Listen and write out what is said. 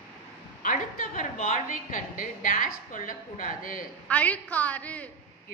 அடுத்தவர் வாழ்வைக் கண்டு டேஷ் கொள்ளக்கூடாது. அழுக்காறு.